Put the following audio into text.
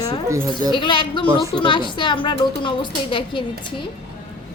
এগুলো একদম নতুন আসছে, আমরা নতুন অবস্থায় দেখিয়ে দিচ্ছি।